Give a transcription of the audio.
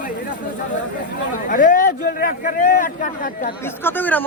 আরে জুয়েল রে, আটকা রে, আটকা আটকা আটকা। পিস কত করে?